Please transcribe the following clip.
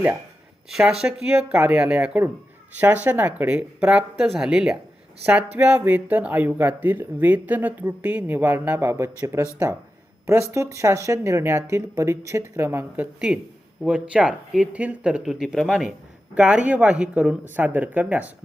शासकीय कार्यालयाकडून शासनाकडे प्राप्त झालेल्या सातव्या वेतन आयोगातील वेतन त्रुटी निवारणाबाबतचे प्रस्ताव प्रस्तुत शासन निर्णयातील परिच्छेद क्रमांक 3 व 4 येथील तरतुदीप्रमाणे कार्यवाही करून सादर करण्यास.